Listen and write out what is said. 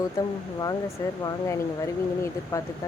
கௌதம், வாங்க சார் வாங்க, நீங்கள் வருவீங்கன்னு எதிர்பார்த்து தான்.